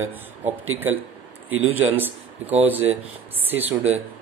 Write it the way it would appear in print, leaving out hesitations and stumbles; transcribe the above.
optical illusions, because she should.